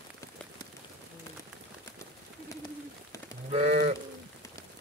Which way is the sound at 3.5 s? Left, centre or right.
Right.